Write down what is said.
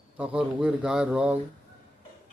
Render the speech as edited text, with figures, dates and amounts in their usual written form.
তখন রোগীর গায়ের রং।